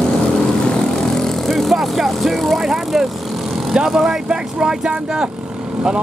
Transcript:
Too fast cut, two right-handers. Double apex right-hander. And